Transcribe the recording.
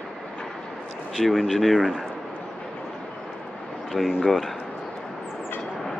Geoengineering. Playing God.